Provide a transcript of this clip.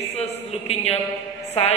Looking up.